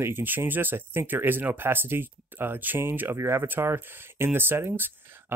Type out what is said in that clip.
That you can change this. I think there is an opacity change of your avatar in the settings.